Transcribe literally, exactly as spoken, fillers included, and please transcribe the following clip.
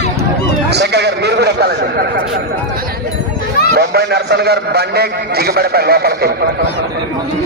శేఖర్ గారు, మీరు కూడా ఎక్కాలండి. బొంబాయి నర్సన్ గారు బండే దిగబడిపోయి లోపలికి.